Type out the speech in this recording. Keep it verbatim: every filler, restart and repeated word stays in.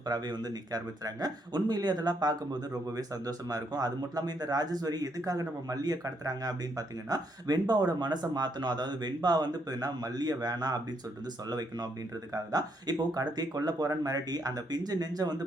சூப்பராகவே வந்து நிற்க ஆரம்பிச்சுறாங்க. உண்மையிலேயே அதெல்லாம் பார்க்கும்போது ரொம்பவே சந்தோஷமா இருக்கும். அது மட்டும் இல்லாமல் இந்த ராஜேஸ்வரி எதுக்காக நம்ம மல்லியை கடத்துறாங்க அப்படின்னு பார்த்தீங்கன்னா, வெண்பாவோட மனசை மாற்றணும். அதாவது வெண்பா வந்து இப்போ என்ன மல்லியை வேணாம் அப்படின்னு சொல்லிட்டு வந்து சொல்ல வைக்கணும் அப்படின்றதுக்காக தான் இப்போ கடத்தி கொல்ல போறேன்னு மிரட்டி அந்த பிஞ்சு நெஞ்சை வந்து.